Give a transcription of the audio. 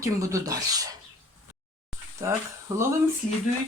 Потім буду далі. Так, ловимо слідуючу.